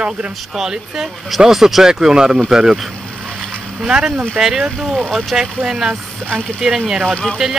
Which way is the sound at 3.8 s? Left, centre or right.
Centre.